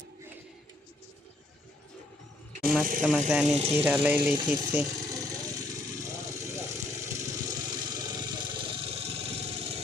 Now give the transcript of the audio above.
મસ્ત મજાની જીરા લઈ લીધી છે.